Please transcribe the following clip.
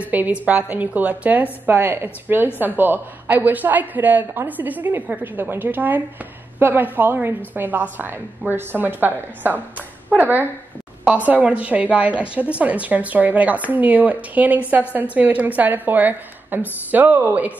Baby's breath and eucalyptus, but it's really simple. I wish that I could have, honestly, this is gonna be perfect for the winter time, but my fall arrangements made last time were so much better, so whatever. Also, I wanted to show you guys, I showed this on Instagram story, but I got some new tanning stuff sent to me, which I'm excited for. I'm so excited.